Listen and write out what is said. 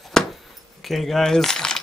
Okay guys,